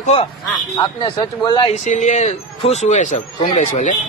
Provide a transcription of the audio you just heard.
देखो, आपने सच बोला, इसीलिए खुश हुए सब कांग्रेस वाले।